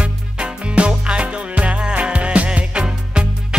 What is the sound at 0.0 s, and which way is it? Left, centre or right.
Music, right.